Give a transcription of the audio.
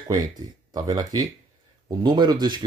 Tá vendo aqui? O número de